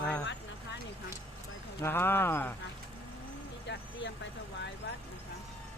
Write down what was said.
ายวัดนะคะนี่ค่ะไปถวายวัดนะคะ ที่จัดเตรียมไปถวายวัดนะคะ